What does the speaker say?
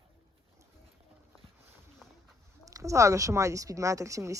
Зараз ще має десь під метр 70.